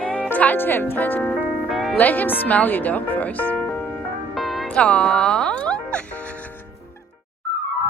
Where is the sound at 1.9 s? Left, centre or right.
Left.